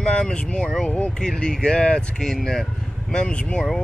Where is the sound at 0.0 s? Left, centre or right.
Centre.